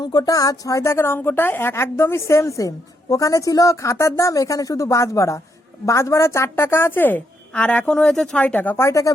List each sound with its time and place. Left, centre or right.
0.2 s speech: left
0.6 s speech: left
0.9 s a woman's voice: left
7.5 s speech: centre
8.4 s speech: left
8.7 s a woman's voice: left